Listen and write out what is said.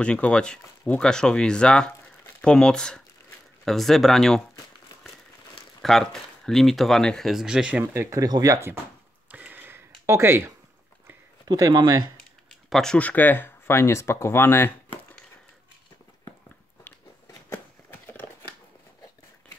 Podziękować Łukaszowi za pomoc w zebraniu kart limitowanych z Grzesiem Krychowiakiem. Ok, tutaj mamy paczuszkę, fajnie spakowane.